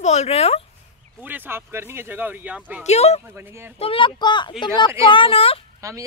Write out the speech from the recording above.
बोल रहे हो? पूरे साफ करनी है जगह और यहाँ पे। क्यों? तुम लोग कौन हो? हम।